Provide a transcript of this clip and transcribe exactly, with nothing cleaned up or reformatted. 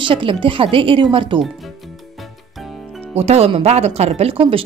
الشكل متاعها دائري ومرتوب. وتوا من بعد نقرب لكم باش.